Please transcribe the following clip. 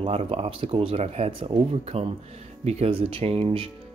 A lot of obstacles that I've had to overcome because the change.